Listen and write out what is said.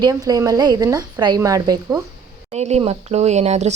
Medium ಫ್ಲೇಮಲ್ಲೇ ಇದನ್ನು fry ಮಾಡಬೇಕು. ಮನೇಲಿ ಮಕ್ಕಳು ಏನಾದರೂ.